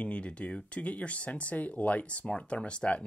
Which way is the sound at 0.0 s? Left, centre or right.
Left.